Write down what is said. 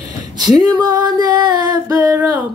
Chimone ebere.